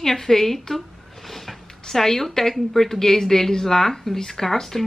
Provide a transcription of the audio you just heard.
Tinha feito. Saiu o técnico português deles lá, Luiz Castro.